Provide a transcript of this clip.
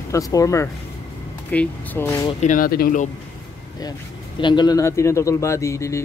Transformer. Okay, so tingnan natin yung loob. Ayan. Tinanggal na natin yung throttle body.